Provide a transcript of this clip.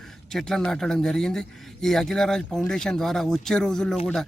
చెట్లను నాటడం జరిగింది. ఈ అఖిలరాజ్ ఫౌండేషన్ ద్వారా వచ్చే రోజుల్లో కూడా.